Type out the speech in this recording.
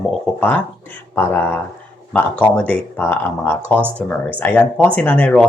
Umuuko pa para ma-accommodate pa ang mga customers. Ayan po si Nanay Rosa.